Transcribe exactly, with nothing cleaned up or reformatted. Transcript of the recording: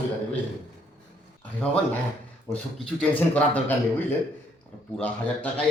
অসুবিধা নেই, বুঝলেন? আরে বাবা না, ওইসব কিছু টেনশন করার দরকার নেই, বুঝলেন? পুরা হাজার টাকাই।